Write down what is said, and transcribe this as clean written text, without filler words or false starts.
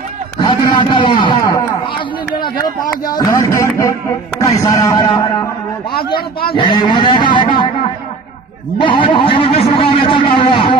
खतरा का इशारा बहुत जबरदस्त मुकाबला चलता हुआ।